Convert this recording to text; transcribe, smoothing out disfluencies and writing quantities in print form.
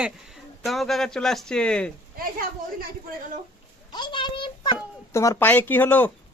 তোমার কাকা চলে আসছে। তোমার পায়ে কি হলো?